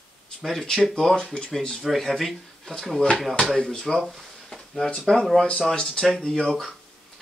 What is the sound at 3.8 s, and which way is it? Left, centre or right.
Speech, centre.